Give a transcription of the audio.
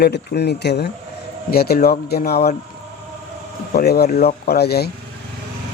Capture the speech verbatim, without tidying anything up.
একটু তুলে নিতে হবে, যাতে লক যেন আবার পরে আবার লক করা যায়।